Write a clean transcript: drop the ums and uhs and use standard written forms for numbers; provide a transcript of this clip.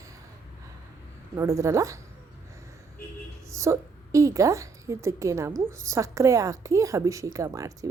ನೋಡಿದ್ರಲ್ಲ? ಸೊ ಈಗ ಇದಕ್ಕೆ ನಾವು ಸಕ್ಕರೆ ಹಾಕಿ ಅಭಿಷೇಕ ಮಾಡ್ತೀವಿ.